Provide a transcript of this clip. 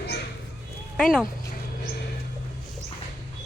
এই নাও।